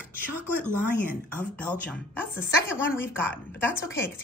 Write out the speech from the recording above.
Chocolate Lion of Belgium. That's the second one we've gotten, but that's okay because